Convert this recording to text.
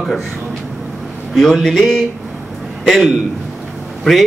يقول لي ليه ال.